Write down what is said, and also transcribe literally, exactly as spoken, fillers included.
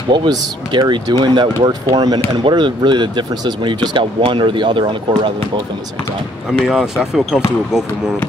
What was Gary doing that worked for him, and, and what are the, really the differences when you just got one or the other on the court rather than both of them at the same time? I mean, honestly, I feel comfortable with both of them on the